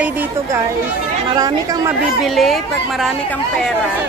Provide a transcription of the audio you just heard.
Dito guys, marami kang mabibili pag marami kang pera.